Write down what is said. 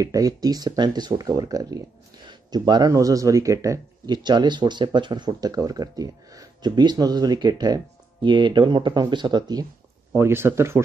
Kit है ये 30 से 35 फुट कवर कर रही है। जो 12 नोजल्स वाली किट है ये 40 फुट से 55 फुट तक कवर करती है। जो 20 नोजल्स वाली किट है ये double motor pump के साथ आती है और ये 70 फुट।